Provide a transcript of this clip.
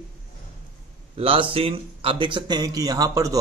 Last scene आप देख सकते हैं कि यहाँ पर।